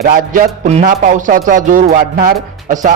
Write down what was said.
राज्यात पुन्हा पावसाचा जोर वाढणार असा.